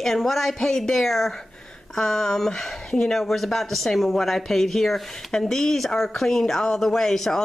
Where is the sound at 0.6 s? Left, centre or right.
Centre.